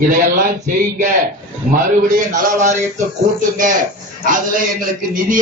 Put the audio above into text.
இதையெல்லாம் செய்யுங்க, மறுபடியும் நல வாரியத்தை கூட்டுங்க, அதுல எங்களுக்கு நிதி.